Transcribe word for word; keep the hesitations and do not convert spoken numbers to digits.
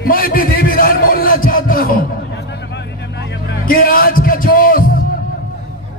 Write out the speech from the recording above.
मैं विधि विधान बोलना चाहता हूं कि आज का जोश।